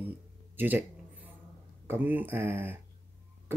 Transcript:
主席。咁。